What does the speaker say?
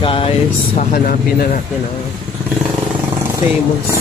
Guys, hahanapin na natin ang famous.